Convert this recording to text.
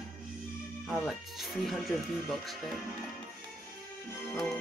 I have like 300 V-Bucks there. Oh.